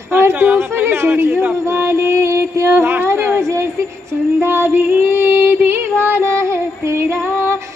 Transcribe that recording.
और तू फुलझड़ियों वाले त्योहारों जैसी, चंदा भी दीवाना है तेरा।